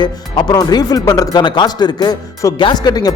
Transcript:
அப்புறம் ரீஃபில் பண்ணுறதுக்கான காஸ்ட் இருக்கு. ஸோ கேஸ்கட் இங்கே.